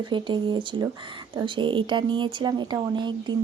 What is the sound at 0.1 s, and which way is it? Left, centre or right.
Speech, right.